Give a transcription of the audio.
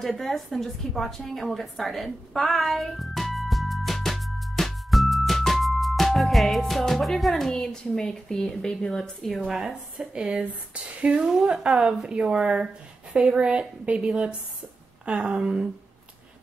Did this, then just keep watching and we'll get started. Bye! Okay, so what you're gonna need to make the Baby Lips EOS is two of your favorite Baby Lips